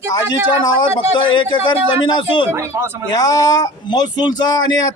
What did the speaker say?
आजीच्या नावावर फक्त 1 एकर जमीन असून या महसूलचा आणि.